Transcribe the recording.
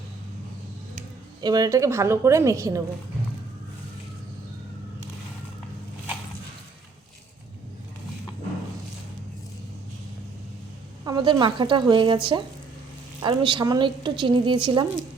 এবার এটাকে ভালো করে মেখে নেব। আমাদের মাখাটা হয়ে গেছে। আর আমি সামান্য একটু চিনি দিয়েছিলাম।